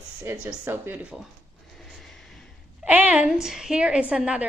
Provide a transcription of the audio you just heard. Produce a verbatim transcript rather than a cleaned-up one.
It's just so beautiful. And here is another.